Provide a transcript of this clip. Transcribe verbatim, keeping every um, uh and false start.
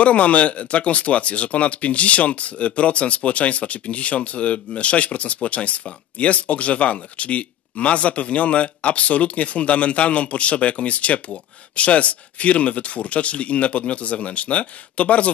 Skoro mamy taką sytuację, że ponad pięćdziesiąt procent społeczeństwa, czy pięćdziesiąt sześć procent społeczeństwa jest ogrzewanych, czyli ma zapewnione absolutnie fundamentalną potrzebę, jaką jest ciepło, przez firmy wytwórcze, czyli inne podmioty zewnętrzne, to bardzo